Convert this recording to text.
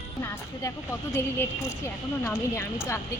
আসতে দেখো কত দেরি লেট করছি, এখনও নামিনি। আমি তো অর্ধেক।